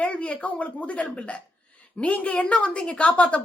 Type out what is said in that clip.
கேள்வி கேட்க உங்களுக்கு முதுகெலும்பு இல்ல. நீங்க என்ன வந்து இங்க காப்பாத்த?